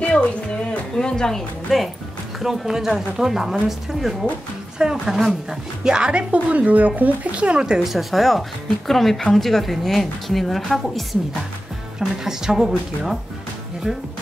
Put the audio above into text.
되어 있는 공연장이 있는데 그런 공연장에서도 나만의 스탠드로 사용 가능합니다. 이 아랫부분도요, 고무 패킹으로 되어 있어서요, 미끄럼이 방지가 되는 기능을 하고 있습니다. 그러면 다시 접어볼게요. 얘를.